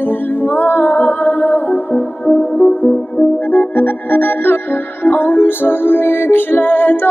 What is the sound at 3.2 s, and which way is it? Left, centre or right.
Music, left.